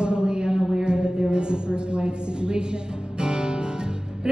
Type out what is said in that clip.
Totally unaware that there was a first wife situation. But